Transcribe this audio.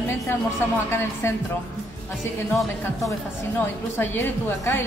Almorzamos acá en el centro, así que no, me encantó, me fascinó. Incluso ayer estuve acá y